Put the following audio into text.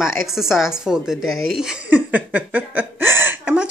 My exercise for the day. And my